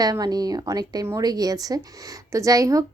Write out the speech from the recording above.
মানে অনেকটাই মরে গিয়েছে। তো যাই হোক।